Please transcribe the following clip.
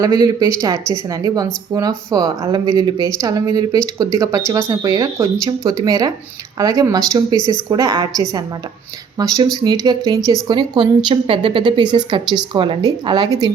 అల్లం వెల్లుల్లి paste add చేశానండి. 1 స్పూన్ ఆఫ్ అల్లం వెల్లుల్లి పేస్ట్. అల్లం వెల్లుల్లి పేస్ట్ కొద్దిగా పచ్చివాసన పోయాక కొంచెం కొత్తిమీర, అలాగే మష్రూమ్ పీసెస్ కూడా యాడ్ చేశాను అనమాట. మష్రూమ్స్ నీట్గా క్లీన్ చేసుకొని కొంచెం పెద్ద పెద్ద పీసెస్ కట్ చేసుకోవాలండి. అలాగే దీంట్లో